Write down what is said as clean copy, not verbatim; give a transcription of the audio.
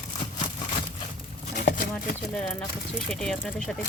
আজকে মাটির চুলায় রান্না করছি, সেটাই আপনাদের সাথে।